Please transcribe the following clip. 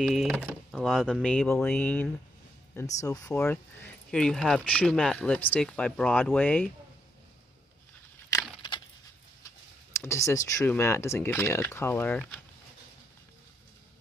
A lot of the Maybelline and so forth. Here you have True Matte Lipstick by Broadway. It just says True Matte, doesn't give me a color.